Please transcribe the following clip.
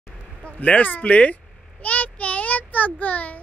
Let's play.